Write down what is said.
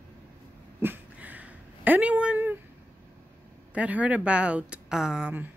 Anyone that heard about